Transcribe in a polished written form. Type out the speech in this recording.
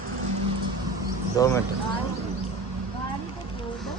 2 minute.